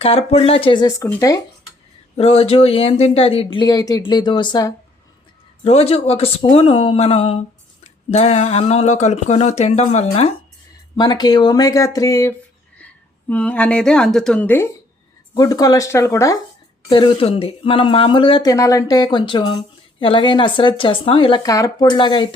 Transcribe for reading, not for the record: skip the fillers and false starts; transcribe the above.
కారపొడిలా చేసేసుకుంటే రోజు ఏం తింటే అది, ఇడ్లీ అయితే ఇడ్లీ, దోశ, రోజు ఒక స్పూను మనం అన్నంలో కలుపుకొని తినడం వలన మనకి ఒమేగా 3 అనేది అందుతుంది. గుడ్ కొలెస్ట్రాల్ కూడా పెరుగుతుంది. మనం మామూలుగా తినాలంటే కొంచెం ఎలాగైనా అశ్రద్ధ చేస్తాం. ఇలా కారపొడిలాగా అయితే.